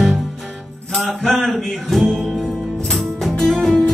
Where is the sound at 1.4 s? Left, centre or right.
Centre.